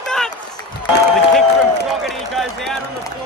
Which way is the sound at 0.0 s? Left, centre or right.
Centre.